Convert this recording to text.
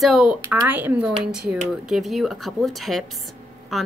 So I am going to give you a couple of tips on